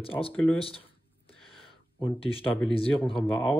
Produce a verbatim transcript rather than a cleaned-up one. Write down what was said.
Jetzt ausgelöst und die Stabilisierung haben wir aus.